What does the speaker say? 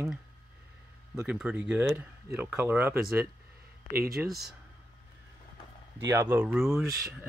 Looking pretty good. It'll color up as it ages. Diablo Rouge.